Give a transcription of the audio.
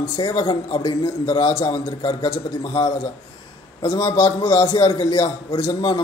சேவகன் அப்படின்னு இந்த ராஜா வந்திருக்கார், கஜபதி மகாராஜா. நிஜமாக பார்க்கும்போது ஆசையாக இருக்கு இல்லையா? ஒரு ஜென்மா.